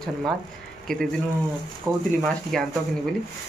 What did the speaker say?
ମାଛ୍। କେତେ ଦିନୁ କହୁଥିଲି ମାଛ୍ ଟିକେ ଆନତ କିନି ବୋଲି।